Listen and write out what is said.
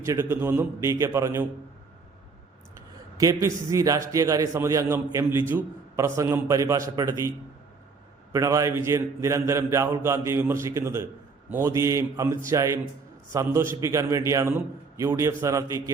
െടുക്കുന്നുവെന്നും DK പറഞ്ഞു. KPCC രാഷ്ട്രീയകാര്യ സമിതി അംഗം M Liju പ്രസംഗം പരിഭാഷപ്പെടുത്തി. പിണറായി വിജയൻ നിരന്തരം രാഹുൽ ഗാന്ധിയെ വിമർശിക്കുന്നത് മോദിയെയും അമിത്ഷായെയും സന്തോഷിപ്പിക്കാൻ വേണ്ടിയാണെന്നും UDF സ്ഥാനാർത്ഥി കെ.